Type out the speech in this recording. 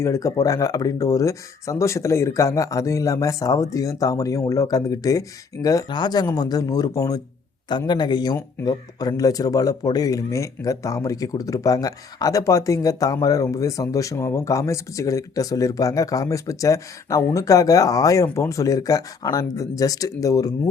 எடுக்க போகிறாங்க அப்படின்ற ஒரு சந்தோஷத்தில் இருக்காங்க. அதுவும் இல்லாமல் சாவித்திரியும் தாமரையும் உள்ளே உட்காந்துக்கிட்டு இங்கே ராஜாங்கம் வந்து 100 பவுன் தங்க நகையும் இங்கே 2 லட்ச ரூபாயில் புடவையிலுமே இங்கே தாமரைக்கு கொடுத்துருப்பாங்க. அதை பார்த்து இங்கே தாமரை ரொம்பவே சந்தோஷமாகவும் காமேஷ் பிச்சை கிட்ட சொல்லியிருப்பாங்க. காமேஷ் பிச்சை, நான் உனக்காக 1000 பவுன் சொல்லியிருக்கேன், ஆனால் ஜஸ்ட் இந்த ஒரு 100